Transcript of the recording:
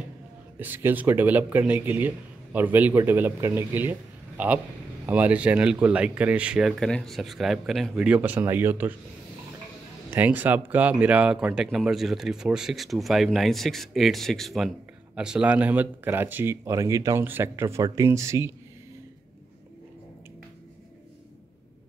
Skills को develop करने के लिए और विल को डेवलप करने के लिए आप हमारे चैनल को लाइक करें, शेयर करें, सब्सक्राइब करें। वीडियो पसंद आई हो तो thanks आपका। मेरा contact number 03462596861। Arsalan Ahmed, Karachi, Orangi town, sector 14C।